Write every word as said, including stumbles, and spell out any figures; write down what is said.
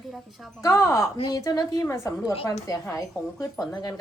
ที่รับผิดชอบ ก็มีเจ้าหน้าที่มาสำรวจความเสียหายของพืชผลทางการ